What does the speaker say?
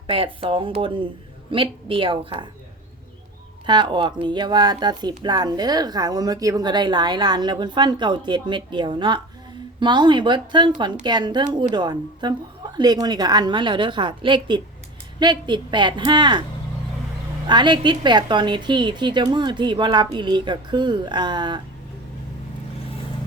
82 บนเม็ดเดียวค่ะ ถ้าออกนี่อย่าว่าแตา10 ล้านเด้อค่ะว่าเมื่อกี้เพิ่นก็ได้หลายล้านแล้วเพิ่นฟัน97เม็ดเดียวเนาะ เหมาให้เบิดเทิงขอนแก่นเทิงอุดรเทิงเลขมันนี่ก็อันมาแล้วเด้อค่ะ เลขติด 85เลขติด8ตอนนี้ที่เจ้ามือที่บ่รับอีหลีก็คือ